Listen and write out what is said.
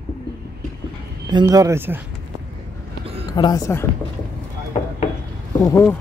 Danger रहेछ, कडा छ। ओहो।